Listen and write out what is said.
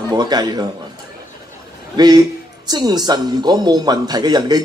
冇得計㗎係嘛？你精神如果冇問題嘅人，你。